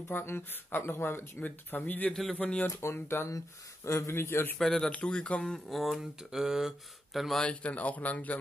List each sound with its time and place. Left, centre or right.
0.1 s speech: left
2.7 s speech: left
4.6 s speech: centre
4.9 s speech: left
5.5 s mantra: centre
7.3 s speech: left